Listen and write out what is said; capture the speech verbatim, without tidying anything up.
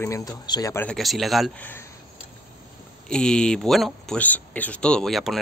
Eso ya parece que es ilegal. Y bueno, pues eso es todo. Voy a poner